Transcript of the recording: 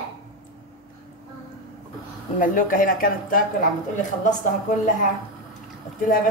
الملوكة هنا كانت تاكل، عم بتقول لي خلصتها كلها، قلت لها.